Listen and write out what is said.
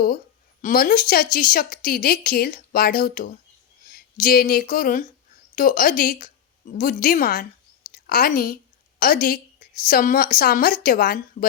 मनुष्याची शक्ती देखील वाढवतो, जेणेकरून तो अधिक बुद्धिमान आणि अधिक सामर्थ्यवान.